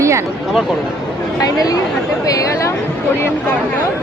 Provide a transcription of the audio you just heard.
আবার করো। ফাইনালি হাতে পেয়ে গেলাম Korean corn dog.